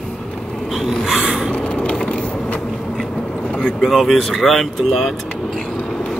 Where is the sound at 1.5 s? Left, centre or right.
Left.